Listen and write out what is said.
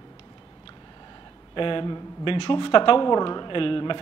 بنشوف تطور.